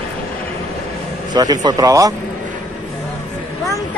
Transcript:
Será que ele foi pra lá? Vamos.